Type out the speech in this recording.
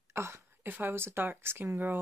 Oh, if I was a dark-skinned girl,